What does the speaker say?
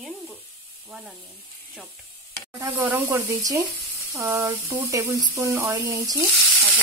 One onion chopped. କଢ଼ା ଗରମ କରିଦେଇଛି। 2 table spoon oil ନେଇଛି।